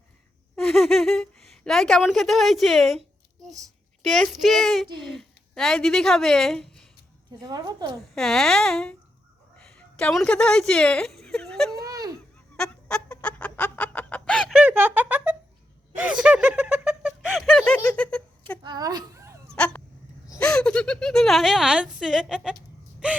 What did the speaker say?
রায়, কেমন খেতে হয়েছে? টেস্টি। রায় দিদি খাবে। খেতে পারবো তো? হ্যাঁ, কেমন খেতে হয়েছে? রায় আসছে।